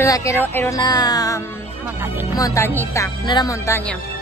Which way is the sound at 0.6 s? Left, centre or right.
Centre.